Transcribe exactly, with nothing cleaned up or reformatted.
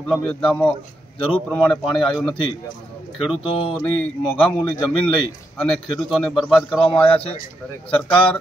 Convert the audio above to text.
સુફલામ યોજનામાં જરૂર પ્રમાણે પાણી આવ્યું નથી. ખેડૂતોની મોંઘા મૂલી જમીન લઈ અને ખેડૂતોને બરબાદ કરવામાં આવ્યા છે. સરકાર.